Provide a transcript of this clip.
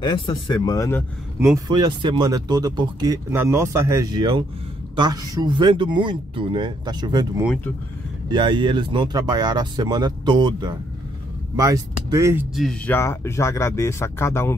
Essa semana não foi a semana toda porque na nossa região tá chovendo muito, né? Tá chovendo muito e aí eles não trabalharam a semana toda. Mas desde já, já agradeço a cada um.